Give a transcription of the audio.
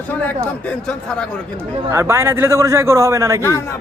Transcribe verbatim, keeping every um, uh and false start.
একদম টেনশন ছাড়া গরু কিনবে। আর বায়না দিলে তো কোনো সময় গরু হবে না নাকি? না।